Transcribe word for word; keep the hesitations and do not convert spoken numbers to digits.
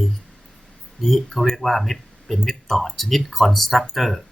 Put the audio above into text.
นี้เขาเรียกว่าเป็น method ชนิด constructor.